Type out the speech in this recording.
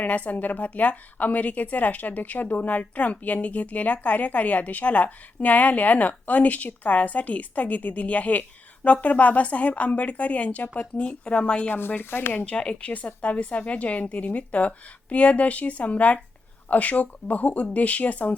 करण्यासंदर्भातल्या अमेरिकेचे राष्ट्राध्यक्ष डोनाल्ड ट्रम्प यांनी घेतलेल्या कार्यकारी आदेशाला न्यायालयानं अनिश्चित काळासाठी स्थगिती दिली आहे. डॉक्टर बाबासाहेब आंबेडकर यांच्या पत्नी रमाई आंबेडकर यांच्या 127व्या जयंतीनिमित्त प्रियदर्शी सम्राट अशोक बहुउद्देशीय.